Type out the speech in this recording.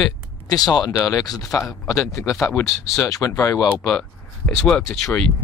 Bit disheartened earlier because of the fact I don't think the fatwood search went very well, but it's worked a treat.